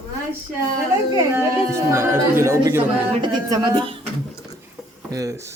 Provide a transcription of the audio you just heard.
ഒപ്പിക്കില്ല, ഒപ്പിക്കില്ല. ഇങ്ങോട്ട് തിരിച്ചാ മതി. യെസ്.